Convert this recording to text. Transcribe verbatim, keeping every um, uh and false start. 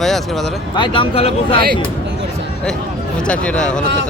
ভাই আজকের বাজারে? ভাই দাম তাহলে বসে আছি। এই পঁচাশি এটা হলো।